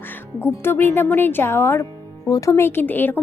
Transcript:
গুপ্ত বৃন্দাবনে যাওয়ার প্রথমেই কিন্তু এরকম।